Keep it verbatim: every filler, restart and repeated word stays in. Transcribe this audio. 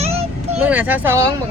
มึงน่ะซะสอง.